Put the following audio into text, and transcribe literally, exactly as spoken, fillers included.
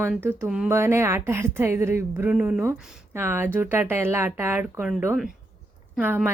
ಅಂತೂ ತುಂಬಾ ಆಟ ಆಡ್ತಾಯಿದ್ರು ಇಬ್ಬರೂ, ಜೂಟಾಟ ಎಲ್ಲ ಆಟ ಆಡಿಕೊಂಡು.